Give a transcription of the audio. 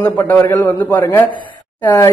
சம்பந்தப்பட்டவர்கள் வந்து பாருங்க.